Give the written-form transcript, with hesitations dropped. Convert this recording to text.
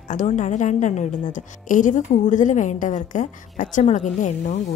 അതുകൊണ്ടാണ് രണ്ടെണ്ണം ഇടുന്നത്. എരിവ് കൂടുതൽ വേണ്ടവർക്ക് പച്ചമുളകിന്റെ എണ്ണവും.